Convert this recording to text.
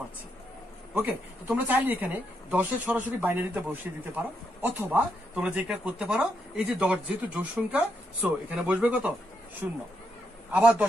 আছে। ওকে, তো তোমরা চাইলে এখানে 10-এর সরাসরি বাইনারিতে বসিয়ে দিতে পারো, অথবা তোমরা যেটা করতে পারো, এই যে 10 যেহেতু জোড় সংখ্যা, সো এখানে বসবে কত? 0। আবার 10।